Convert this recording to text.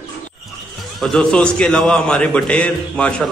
और दोस्तों उसके अलावा हमारे बटेर माशाअल्लाह।